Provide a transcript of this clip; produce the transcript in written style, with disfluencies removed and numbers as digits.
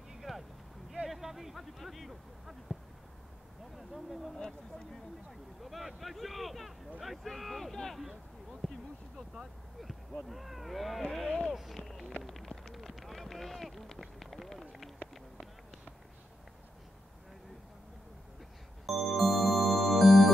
Ładnie.